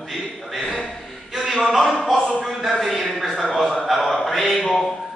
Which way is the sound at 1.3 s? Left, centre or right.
Centre.